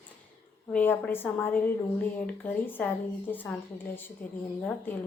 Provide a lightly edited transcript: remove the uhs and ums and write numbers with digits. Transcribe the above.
હવે આપણે સમારેલી ડુંગળી એડ કરી સારી રીતે સાંતળી લઈશું તેની અંદર તેલ.